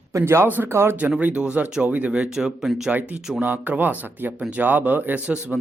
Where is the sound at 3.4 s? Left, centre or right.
Right.